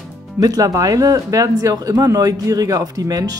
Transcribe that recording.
Mittlerweile werden sie auch immer neugieriger auf die Menschen,